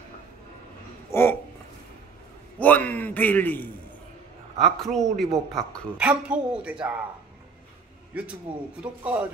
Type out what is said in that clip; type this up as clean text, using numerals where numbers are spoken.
원베일리 아크로 리버파크 반포대장 유튜브 구독과.